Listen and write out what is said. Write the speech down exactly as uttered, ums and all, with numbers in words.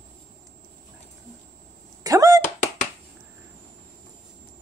Come on.